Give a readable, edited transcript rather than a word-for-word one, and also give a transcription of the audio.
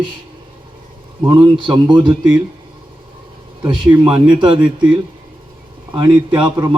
म्हणून संबोधतील, तशी मान्यता देतील आणि त्याप्रमाणे.